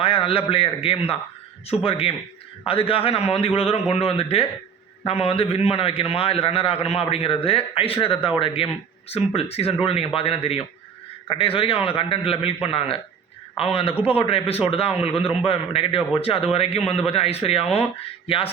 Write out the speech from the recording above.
மாயா நல்ல player, game தான் super game. அதுக்காக நம்ம வந்து இவ்வளோ தூரம் கொண்டு வந்துட்டு நம்ம வந்து வின் பண்ண வைக்கணுமா இல்லை ரன்னர் ஆக்கணுமா அப்படிங்கிறது ஐஸ்வர்யா தத்தாவோட game simple. Season 2வில் நீங்கள் பார்த்தீங்கன்னா தெரியும், கடைசி வரைக்கும் அவங்கள கண்டென்ட்டில் மில்க் பண்ணாங்க. அவங்க அந்த குப்பை கொட்டுற எபிசோடு தான் அவங்களுக்கு வந்து ரொம்ப நெகட்டிவாக போச்சு. அது வரைக்கும் வந்து பார்த்தீங்கன்னா ஐஸ்வர்யாவும் யாஸ்.